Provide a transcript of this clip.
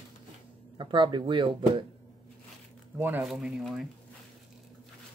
I probably will, but one of them anyway.